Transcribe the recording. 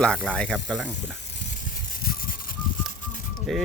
หลากหลายครับกำลังพุ่นนะ